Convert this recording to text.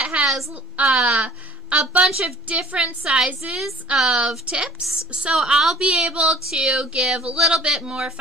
It has a bunch of different sizes of tips, so I'll be able to give a little bit more